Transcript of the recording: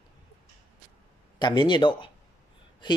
Cảm biến nhiệt độ. Khi